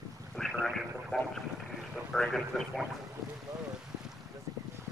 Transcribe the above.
Booster engine performance continues to look very good at this point.